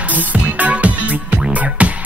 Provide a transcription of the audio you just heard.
(no speech)